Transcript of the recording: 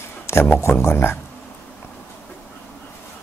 แต่บางคนก็หนัก